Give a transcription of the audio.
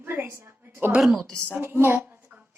Обернися. Отако. Обернутися. Ні, Ну. отако.